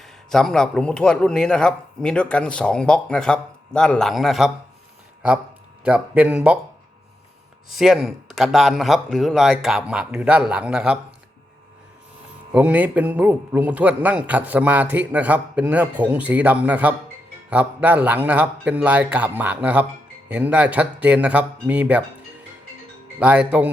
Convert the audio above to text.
สำหรับหลวงปู่ทวดรุ่นนี้นะครับ มีด้วยกัน2บล็อกนะครับ ด้านหลังนะครับ ครับ จะเป็นบล็อก เสี้ยนกระดานนะครับ หรือลายกาบหมากอยู่ด้านหลังนะครับ ตรงนี้เป็นรูปหลวงปู่ทวดนั่งขัดสมาธินะครับ เป็นเนื้อผงสีดำนะครับ ครับ ด้านหลังนะครับ เป็นลายกาบหมากนะครับ เห็นได้ชัดเจนนะครับ มีแบบ ลายตรง